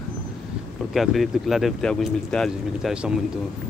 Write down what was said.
Porque acredito que lá deve ter alguns militares, os militares são muito.